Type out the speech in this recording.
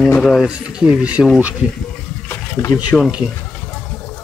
Мне нравятся такие веселушки. Девчонки.